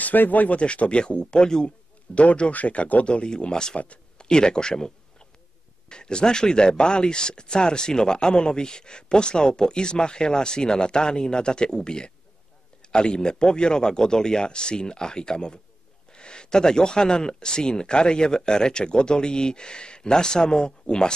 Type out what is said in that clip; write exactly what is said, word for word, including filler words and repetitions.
Sve vojvode što bjehu u polju dođoše ka Godoliji u Masfat i rekoše mu: Znaš li da je Balis, car sinova Amonovih, poslao po Izmahela, sina Natanina, da te ubije? Ali im ne povjerova Godolija, sin Ahikamov. Tada Johanan, sin Karejev, reče Godoliji nasamo u Masfatu.